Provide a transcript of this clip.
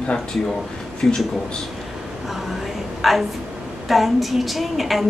Impact your future goals? I've been teaching and